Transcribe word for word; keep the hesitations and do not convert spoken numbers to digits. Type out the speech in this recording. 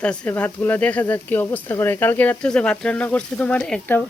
আছে ভাতগুলো, দেখা যাক কি অবস্থা করে। কালকে রাত্রে যে ভাত রান্না করছি তোমার একটা।